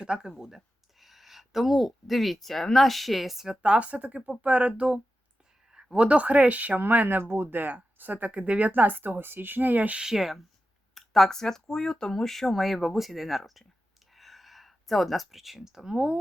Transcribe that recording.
Так і буде. Тому дивіться, в нас ще є свята все-таки попереду. Водохреща в мене буде все-таки 19 січня. Я ще так святкую, тому що у моєї бабусі день народження. Це одна з причин. Тому.